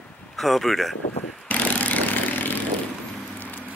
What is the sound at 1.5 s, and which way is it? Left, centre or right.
Vehicle, left.